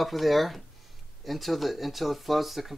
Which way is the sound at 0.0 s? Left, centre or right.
Centre.